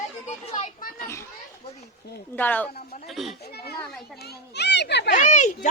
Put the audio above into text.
দাঁড়াও।